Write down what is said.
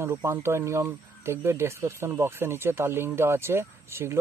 রূপান্তরের নিয়ম দেখবে ডেসক্রিপশন বক্সের নিচে তার লিঙ্ক দেওয়া আছে, সেগুলো।